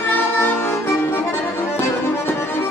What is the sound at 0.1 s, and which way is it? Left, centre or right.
Music, left.